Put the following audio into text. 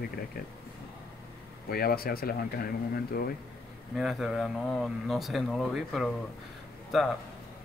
¿Crees que podía vaciarse las bancas en algún momento hoy? Mira, de verdad no sé, no lo vi, pero, o sea,